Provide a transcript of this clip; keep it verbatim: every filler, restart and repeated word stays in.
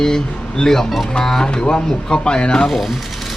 เหลื่อมออกมาหรือว่าหมุบเข้าไปนะครับผม